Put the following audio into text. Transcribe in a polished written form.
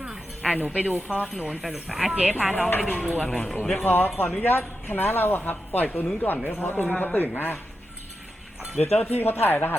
อ่ะหนูไปดูคอกนู้นไปลูกอ่ะเจ๊พาน้องไปดูวัวไป เดี๋ยวขออนุญาตคณะเราอะครับ ปล่อยตัวนู้นก่อนเนอะเพราะตัวนู้นเขาตื่นมาก เดี๋ยวเจ้าที่เขาถ่ายรหัส